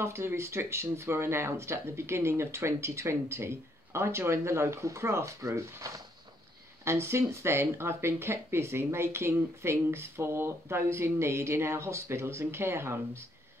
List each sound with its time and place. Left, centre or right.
0.0 s speech: right